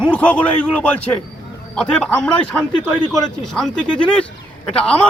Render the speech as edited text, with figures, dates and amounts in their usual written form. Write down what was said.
মূর্খগুলো এইগুলো বলছে। অতএব আমরাই শান্তি তৈরি করেছি। শান্তি কি জিনিস এটা আমার।